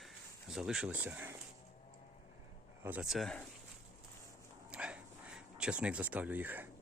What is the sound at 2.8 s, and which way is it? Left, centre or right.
Speech, centre.